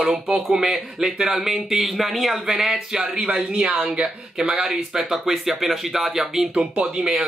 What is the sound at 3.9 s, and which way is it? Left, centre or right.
Speech, right.